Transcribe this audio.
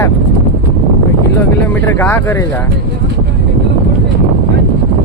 Kilometre ઘા કરે છે.